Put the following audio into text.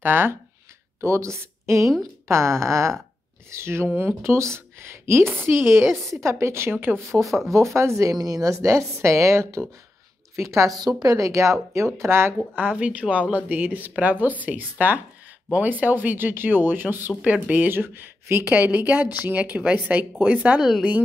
tá? Todos em par, juntos. E se esse tapetinho que eu vou fazer, meninas, der certo, ficar super legal, eu trago a videoaula deles pra vocês, tá? Bom, esse é o vídeo de hoje, um super beijo. Fique aí ligadinha que vai sair coisa linda.